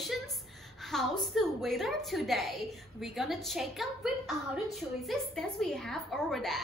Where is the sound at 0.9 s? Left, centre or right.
Centre.